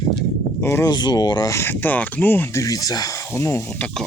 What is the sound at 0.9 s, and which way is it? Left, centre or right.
Speech, left.